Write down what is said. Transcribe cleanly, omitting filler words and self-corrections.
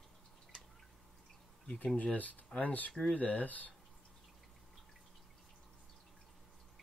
You can just unscrew this.